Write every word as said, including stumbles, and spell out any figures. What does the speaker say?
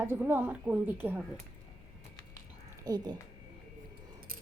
কাজগুলো আমার কোন দিকে হবে। এই যে।